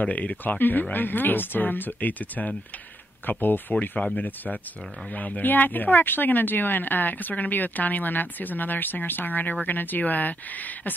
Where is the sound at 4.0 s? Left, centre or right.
Left.